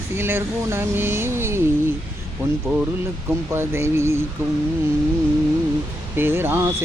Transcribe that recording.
சிலர் குணமே. பொன் பொருளுக்கும் பதவிக்கும் பேராசை.